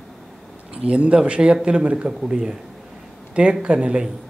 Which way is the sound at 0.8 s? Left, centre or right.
Right.